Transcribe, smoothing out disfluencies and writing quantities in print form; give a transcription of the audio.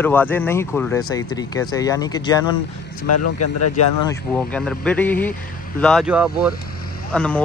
दरवाजे नहीं खुल रहे सही तरीके से, यानी कि जेन्युइन स्मेलों के अंदर है, जेन्युइन खुशबुओं के अंदर बड़ी ही लाजवाब और अनमोल।